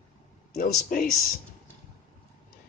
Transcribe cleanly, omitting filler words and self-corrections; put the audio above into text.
No space.